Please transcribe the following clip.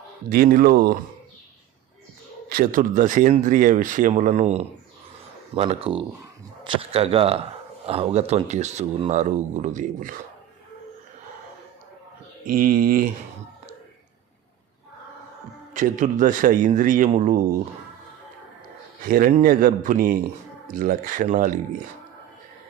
దీనిలో చతుర్దశేంద్రియ విషయములను మనకు చక్కగా అవగతం చేస్తూ ఉన్నారు గురుదేవులు. ఈ చతుర్దశ ఇంద్రియములు హిరణ్యగర్భుని లక్షణాలు ఇవి.